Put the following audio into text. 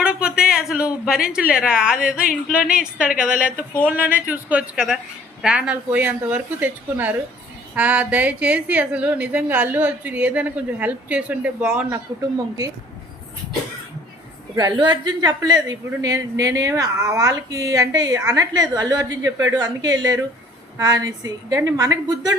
చూడకపోతే అసలు భరించలేరా? అదేదో ఇంట్లోనే ఇస్తాడు కదా, లేకపోతే ఫోన్లోనే చూసుకోవచ్చు కదా. ప్రాణాలు పోయేంత వరకు తెచ్చుకున్నారు. దయచేసి అసలు నిజంగా అల్లు అర్జున్ ఏదైనా కొంచెం హెల్ప్ చేస్తుంటే బాగుండు నా కుటుంబంకి. ఇప్పుడు అల్లు అర్జున్ చెప్పలేదు, ఇప్పుడు నేనేమి వాళ్ళకి అంటే అనట్లేదు అల్లు అర్జున్ చెప్పాడు అందుకే వెళ్ళారు అనేసి, కానీ మనకి బుద్ధి.